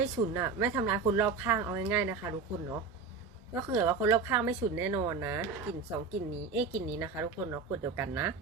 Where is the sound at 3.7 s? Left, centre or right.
Centre.